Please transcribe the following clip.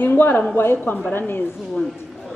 Indwara ndwaye kwambara neza ubundi.